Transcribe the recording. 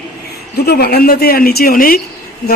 দুটো বারান্দাতে আর নিচে অনেক।